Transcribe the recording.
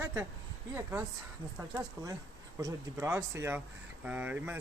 І якраз настав час, коли вже дібрався я, і в мене.